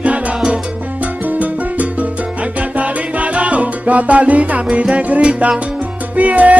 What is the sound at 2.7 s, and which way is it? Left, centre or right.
Salsa music, right.